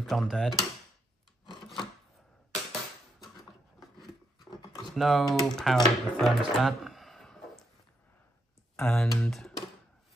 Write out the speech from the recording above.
Gone dead. There's no power at the thermostat, and